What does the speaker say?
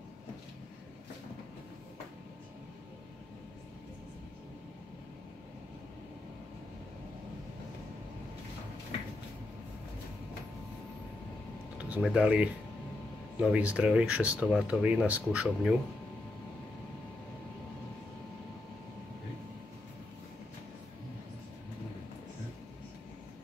Tu sme dali nový zdroj 600 W na skúšobňu.